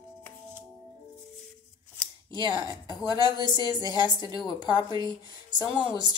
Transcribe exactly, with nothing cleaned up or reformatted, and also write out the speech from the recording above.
Yeah, whatever this is, it has to do with property. Someone was